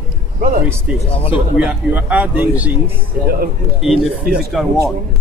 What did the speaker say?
Three sticks. So you are adding things in the physical world.